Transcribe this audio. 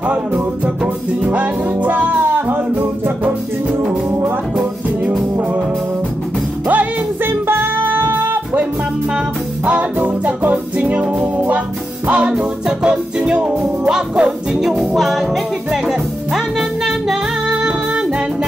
A luta continua. A luta. A luta continua, continua. Oh, in Zimbabwe, mama, a luta continua, a luta continua, continua. Make it like a na na na na na.